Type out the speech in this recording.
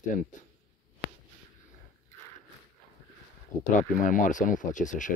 Atent. Cu crape mai mari să nu faceți așa.